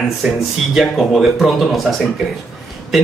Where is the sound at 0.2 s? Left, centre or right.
Centre.